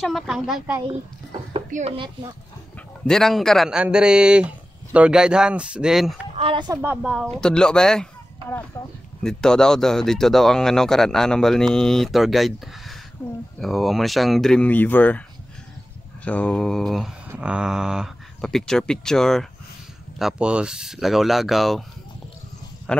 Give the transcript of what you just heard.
Siya matanggal kay pure net na. Diin ang karan-an diri, tour guide Hans, diin? Ara sa babaw. Tudlo ba eh? Ara to. Dito daw ang ano, karan-an hambal ni tour guide. So, amo na siyang Dreamweaver. So, pa-picture-picture, tapos lagaw-lagaw. Ano